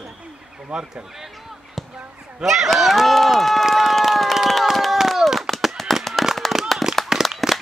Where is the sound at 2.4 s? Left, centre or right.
Centre.